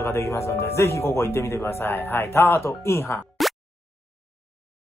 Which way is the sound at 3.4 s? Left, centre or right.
Centre.